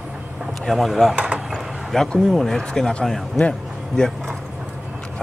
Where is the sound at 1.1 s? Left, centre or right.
Right.